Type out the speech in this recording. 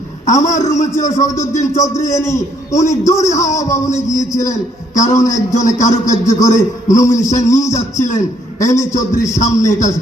আমার রুমে ছিল শহীদুদ্দিন চৌধুরী এনি, উনি দৌড়ে হাওয়া ভবনে গিয়েছিলেন, কারণ একজনে কারুকার্য করে নমিনেশন নিয়ে যাচ্ছিলেন। এনি চৌধুরীর সামনে এটা।